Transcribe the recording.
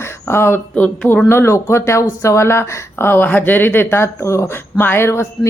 पूर्ण लोक त्या उत्सवाला हजेरी देतात. माहेरवासणी.